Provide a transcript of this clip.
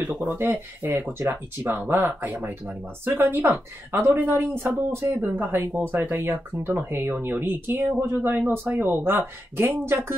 いうところで、こちら1番は誤りとなります。それから2番、アドレナリン作動成分が配合された医薬品との併用により、禁煙補助剤の作用が減弱。